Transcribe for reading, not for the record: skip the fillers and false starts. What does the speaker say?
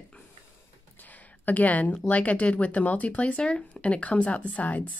Again, like I did with the multiplacer, and it comes out the sides.